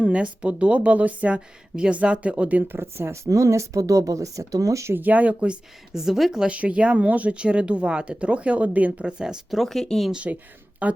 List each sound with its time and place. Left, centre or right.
0.0 s speech: right
1.7 s a woman's voice: centre
2.6 s speech: right
4.9 s speech: right
5.9 s a woman's voice: centre
6.5 s speech: right
9.0 s a woman's voice: centre
9.5 s speech: centre
10.8 s speech: right